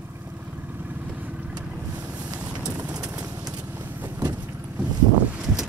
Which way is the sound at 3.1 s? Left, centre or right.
Right.